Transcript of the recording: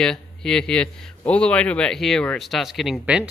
Here, here, here, all the way to about here where it starts getting bent.